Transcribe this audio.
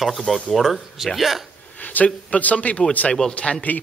Talk about water. It's like, yeah. So, but some people would say, well, 10 people.